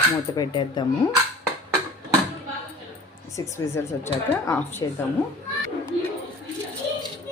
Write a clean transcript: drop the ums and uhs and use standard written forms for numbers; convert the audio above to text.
మూత పెట్టేద్దాము. 6 విజిల్స్ వచ్చాక ఆఫ్ చేద్దాము.